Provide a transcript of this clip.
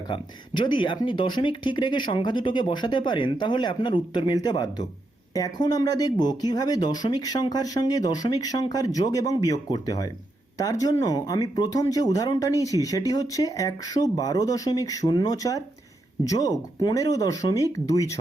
যদি আপনি দশমিক ঠিক রেখে সংখ্যা দুটোকে বসাতে পারেন, তাহলে আপনার উত্তর মিলতে বাধ্য। এখন আমরা দেখব কিভাবে দশমিক সংখ্যার সঙ্গে দশমিক সংখ্যার যোগ এবং বিয়োগ করতে হয়। তার জন্য আমি প্রথম যে উদাহরণটা নিয়েছি সেটি হচ্ছে 112.04 যোগ 15.26।